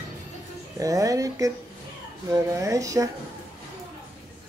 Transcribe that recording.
Very good. Nur Aisyah.